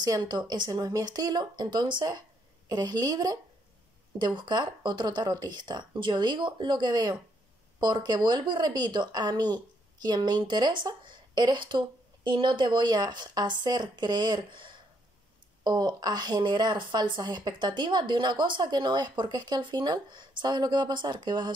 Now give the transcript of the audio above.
Siento, ese no es mi estilo, entonces eres libre de buscar otro tarotista. Yo digo lo que veo, porque vuelvo y repito, a mí quien me interesa eres tú y no te voy a hacer creer o a generar falsas expectativas de una cosa que no es, porque es que al final, ¿sabes lo que va a pasar? Que vas a